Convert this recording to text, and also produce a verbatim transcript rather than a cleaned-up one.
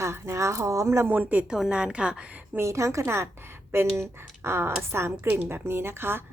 นะคะหอมละมุนติดทนนานค่ะ มีทั้งขนาดเป็น สามกลิ่นแบบนี้นะคะ